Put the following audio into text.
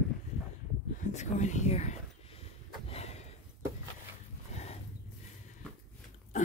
Let's go in here.